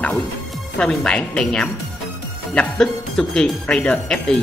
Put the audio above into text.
Đổi sau phiên bản đen nhám. Lập tức Suzuki Raider FI.